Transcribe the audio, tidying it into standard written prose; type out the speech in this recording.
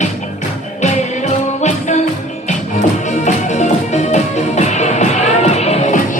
외로웠어.